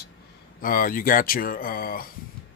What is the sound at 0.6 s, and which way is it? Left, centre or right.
Speech, left.